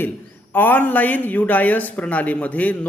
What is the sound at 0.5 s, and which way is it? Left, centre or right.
Speech, left.